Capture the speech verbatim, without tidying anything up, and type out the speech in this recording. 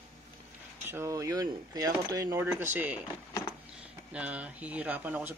So, yun. Kaya ko to in order kasi nahihirapan ako sa